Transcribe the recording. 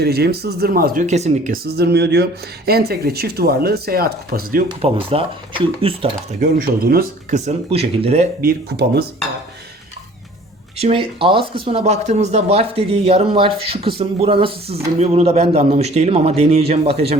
Göstereceğim. Sızdırmaz diyor. Kesinlikle sızdırmıyor diyor. Entegre çift duvarlı seyahat kupası diyor. Kupamızda şu üst tarafta görmüş olduğunuz kısım, bu şekilde de bir kupamız var. Şimdi ağız kısmına baktığımızda valf dediği yarım valf şu kısım, bura nasıl sızdırmıyor bunu da ben de anlamış değilim ama deneyeceğim, bakacağım.